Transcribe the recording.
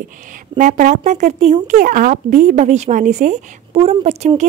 मैं प्रार्थना करती हूँ कि आप भी भविष्यवाणी से पूरब पश्चिम के।